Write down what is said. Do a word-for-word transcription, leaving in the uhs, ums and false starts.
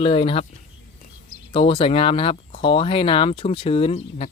เลยนะครับ โตสวยงามนะครับ ขอให้น้ำชุ่มชื้นนะ